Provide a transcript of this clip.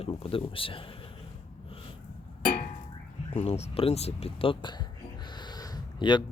Ми подивимося. Ну, в принципі, так. Як.